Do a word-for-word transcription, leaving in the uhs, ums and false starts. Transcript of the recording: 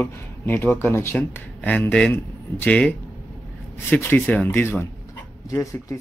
Network connection, and then J sixty-seven, this one J sixty.